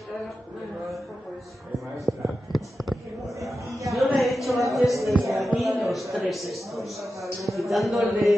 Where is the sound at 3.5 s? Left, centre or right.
Right.